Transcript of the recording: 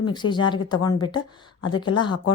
Mixie ಜಾರಿಗೆ ತೊಗೊಂಡ್ಬಿಟ್ಟು ಅದಕ್ಕೆಲ್ಲ ಹಾಕೊಂಡು.